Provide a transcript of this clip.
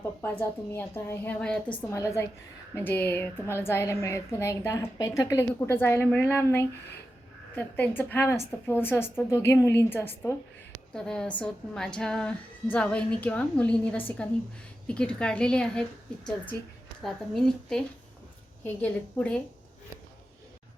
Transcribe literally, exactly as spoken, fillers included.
पप्पा जा तुम्ही आता, ह्या वयातच तुम्हाला जाय म्हणजे तुम्हाला जायला मिळेल. पुन्हा एकदा हातपाय थकले की कुठं जायला मिळणार नाही. तर त्यांचं फार असतं, फोर्स असतो, दोघी मुलींचा असतो. तर सो माझ्या जावईनी किंवा मुलींनी, रसिकांनी तिकीट काढलेली आहेत पिक्चरची. तर आता मी निघते, हे गेलेत पुढे.